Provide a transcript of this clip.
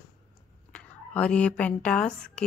और ये पेंटास की।